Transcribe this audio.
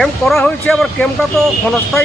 Camp করা হয়েছে, আবার ক্যাম্পটা তো ক্ষণস্থায়ী।